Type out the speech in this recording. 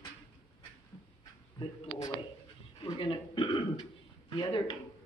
Good boy. We're gonna, the other